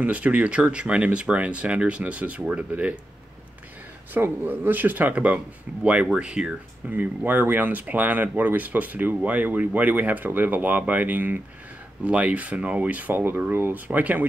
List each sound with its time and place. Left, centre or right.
0.0 s speech: centre
4.1 s speech: right